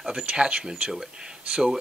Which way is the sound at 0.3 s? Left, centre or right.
Right.